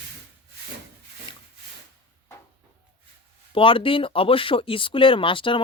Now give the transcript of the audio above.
পরদিন অবশ্য স্কুলের মাস্টার।